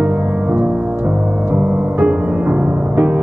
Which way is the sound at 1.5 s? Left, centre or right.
Right.